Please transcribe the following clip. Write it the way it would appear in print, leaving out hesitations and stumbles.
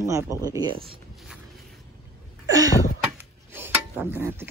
Level it is. So I'm going to have to